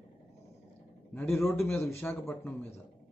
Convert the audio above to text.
నడి రోడ్డు మీద విశాఖపట్నం మీద.